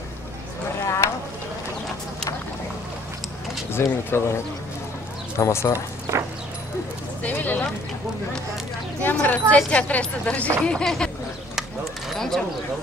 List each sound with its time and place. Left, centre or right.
0.8 s a sound: left
3.8 s speech: left
5.4 s speech: left
6.1 s horse: right
7.2 s speech: left
9.0 s speech: left
10.6 s speech: centre
12.1 s speech: centre